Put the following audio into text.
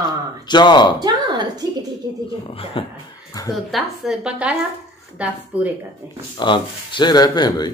4। 4, ठीक है, ठीक है, ठीक है, 4। तो 10 पकाया, 10 पूरे कर दें। हाँ, 6 रहते हैं भाई।